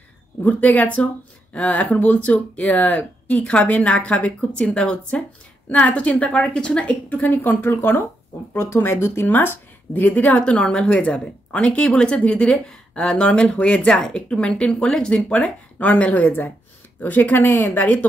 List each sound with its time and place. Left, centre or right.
0.4 s a woman's voice: left
7.1 s a woman's voice: left